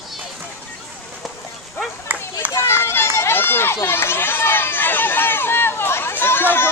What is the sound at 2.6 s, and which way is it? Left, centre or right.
Run, left.